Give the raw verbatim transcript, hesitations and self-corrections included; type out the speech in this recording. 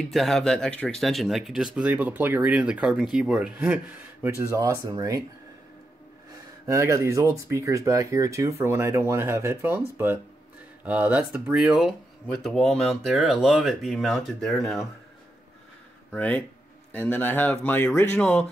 To have that extra extension. I could just was able to plug it right into the Carbon keyboard, which is awesome, right? And I got these old speakers back here too for when I don't want to have headphones, but uh, that's the Brio with the wall mount there. I love it being mounted there now, right? And then I have my original